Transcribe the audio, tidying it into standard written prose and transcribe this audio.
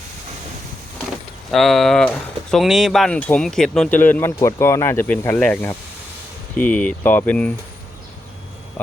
ทรงนี้บ้านผมเขตนนเจริญบ้านกวดก็น่าจะเป็นคันแรกนะครับ ที่ต่อเป็น